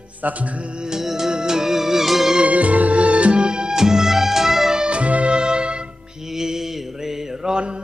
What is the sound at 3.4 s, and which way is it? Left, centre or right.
Music, right.